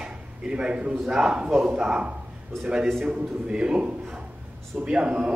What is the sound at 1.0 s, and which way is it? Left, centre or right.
Speech, centre.